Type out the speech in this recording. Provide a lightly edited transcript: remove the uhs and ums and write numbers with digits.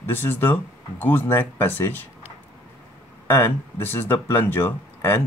This is the gooseneck passage and this is the plunger and